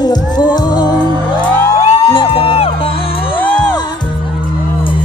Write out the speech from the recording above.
Ako nadarapa.